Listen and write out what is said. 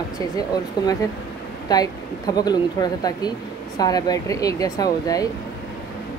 अच्छे से, और उसको मैं ऐसे टाइट थपक लूँगी थोड़ा सा, ताकि सारा बैटर एक जैसा हो जाए।